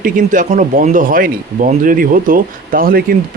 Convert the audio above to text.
কিন্তু এখনও বন্ধ হয়নি। বন্ধ যদি হতো তাহলে কিন্তু